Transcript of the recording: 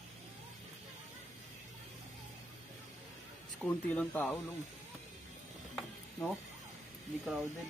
Mas konti lang tao, long. No? Hindi crowded.